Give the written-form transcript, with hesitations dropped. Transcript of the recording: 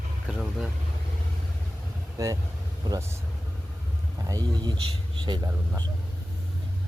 Kırıldı ve burası. Yani ilginç şeyler bunlar.